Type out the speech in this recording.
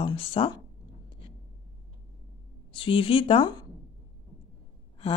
Comme ça, suivi d'un.